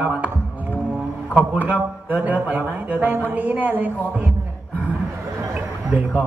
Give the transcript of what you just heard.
ขอบคุณครับ เดินเดินไหวไหมเดินไหวไหม แม่คนนี้แน่เลยขอเพลงเนี่ย เด็กก็